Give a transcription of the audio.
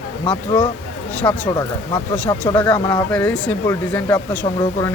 মাত্র 700 টাকা, মাত্র 700 টাকা আমার হাতের এই সিম্পল ডিজাইনটা আপনার সংগ্রহ করে।